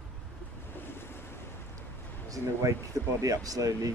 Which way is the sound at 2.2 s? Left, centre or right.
Right.